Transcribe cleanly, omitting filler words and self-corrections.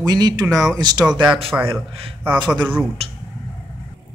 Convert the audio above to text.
We need to now install that file for the root.